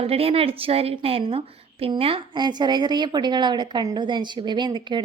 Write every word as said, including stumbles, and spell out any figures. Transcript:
Already ഞാൻ അടിച്ചു വാരിയിട്ടുണ്ടായിരുന്നു. പിന്നെ ചെറിയ ചെറിയ പൊടികൾ അവിടെ കണ്ടു. ധനുഷു ബേബി എന്തൊക്കെയോ.